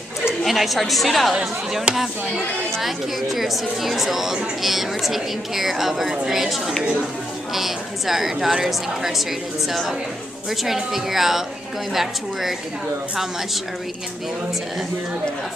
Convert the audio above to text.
And I charge $2 if you don't have one. My character is 50 years old, and we're taking care of our grandchildren, and because our daughter is incarcerated, so we're trying to figure out, going back to work, how much are we going to be able to